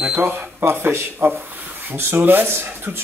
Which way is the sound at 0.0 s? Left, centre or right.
Right.